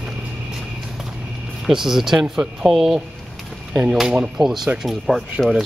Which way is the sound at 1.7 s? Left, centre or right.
Centre.